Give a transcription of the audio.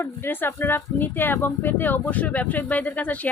Dress আপনারা নিতে এবং পেতে অবশ্যই ব্যবসায়িক ভাইদের কাছে।